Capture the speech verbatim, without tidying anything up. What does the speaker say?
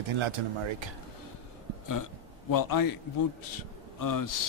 In Latin America? Uh, well, I would uh,